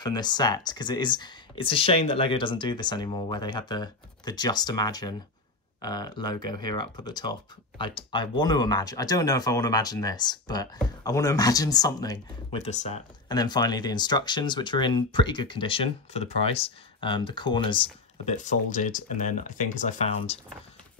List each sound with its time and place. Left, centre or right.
0.0 s speech: centre
12.5 s speech: left
13.3 s speech: centre